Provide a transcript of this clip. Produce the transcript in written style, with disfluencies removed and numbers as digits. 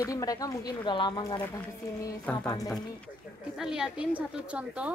Jadi mereka mungkin udah lama nggak datang ke sini sama pandemi. Kita liatin satu contoh.